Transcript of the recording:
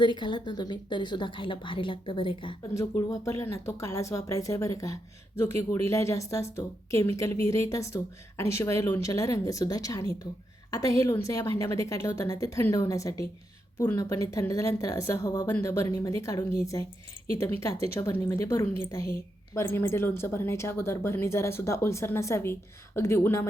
जरी खाल्लात ना तुम्ही तरीसुद्धा खायला भारी लागतं बरं का. पण जो गूळ वापरला ना तो काळाच वापरायचा आहे बरं का, जो की गोडीला जास्त असतो, केमिकल विरहित असतो आणि शिवाय लोणच्याला रंगसुद्धा छान येतो. आता हे लोणचं या भांड्यामध्ये काढलं होतं ना ते थंड होण्यासाठी, पूर्णपणे थंड झाल्यानंतर असं हवाबंद बरणीमध्ये काढून घ्यायचं आहे. इथं मी काचेच्या बरणीमध्ये भरून घेत आहे. बरणीमध्ये लोणचं भरण्याच्या अगोदर बरणी जरासुद्धा ओलसर नसावी, अगदी उन्हामध्ये.